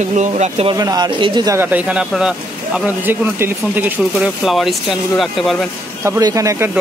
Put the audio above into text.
এগুলো রাখতে পারবেন। আর এই যে জায়গাটা, এখানে আপনারা আপনাদের যে কোনো টেলিফোন থেকে শুরু করে ফ্লাওয়ার স্ট্যান্ডগুলো রাখতে পারবেন। তারপরে এখানে একটা।